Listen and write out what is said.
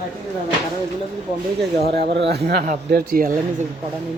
কারণ এগুলো যদি বন্ধ হয়ে যায় ঘরে আবার আপডেট ইয়ারলাইন নিজের পাঠানি।